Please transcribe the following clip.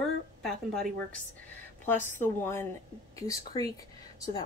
Bath & Body Works plus the one Goosecreek, so that